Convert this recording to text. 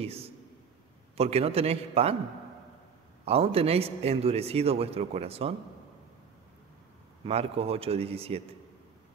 ¿Porque no tenéis pan? ¿Aún tenéis endurecido vuestro corazón? Marcos 8:17.